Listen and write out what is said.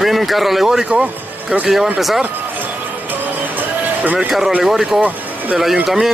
Viene un carro alegórico, creo que ya va a empezar. Primer carro alegórico del ayuntamiento.